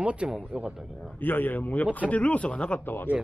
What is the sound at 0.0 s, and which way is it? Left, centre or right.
Speech, centre.